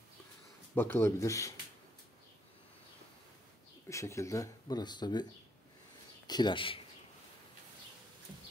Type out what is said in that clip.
Bakılabilir bir şekilde. Burası da bir kiler.